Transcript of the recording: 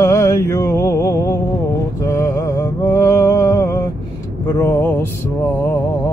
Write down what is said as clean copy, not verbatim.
Тебе прославляю.